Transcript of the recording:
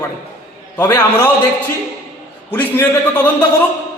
পারে। তবে আমরাও দেখছি পুলিশ নিরপেক্ষ তদন্ত করুক।